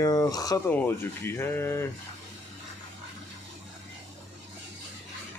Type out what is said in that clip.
ख़त्म हो चुकी हैं।